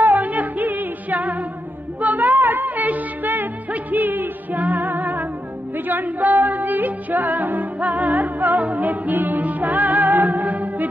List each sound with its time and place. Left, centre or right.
0.0 s music: right